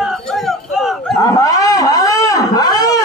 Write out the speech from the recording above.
ఆహా.